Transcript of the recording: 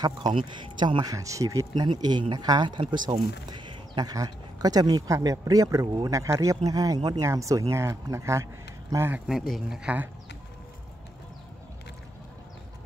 ทับของเจ้ามหาชีวิตนั่นเองนะคะ ท่านผู้ชม นะคะ ก็จะมีความแบบเรียบหรูนะคะ เรียบง่ายงดงามสวยงามนะคะ มากนั่นเองนะคะ